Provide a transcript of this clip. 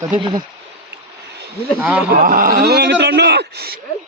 हा, बघा मित्रांनो.